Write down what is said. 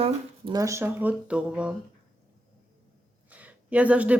Наша готова. Я завжди